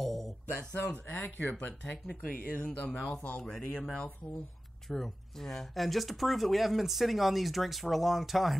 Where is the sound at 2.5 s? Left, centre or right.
Left.